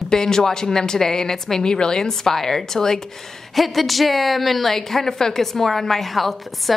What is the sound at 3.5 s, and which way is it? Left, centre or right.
A woman's voice, centre.